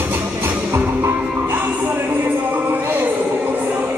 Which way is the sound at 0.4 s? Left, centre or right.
Right.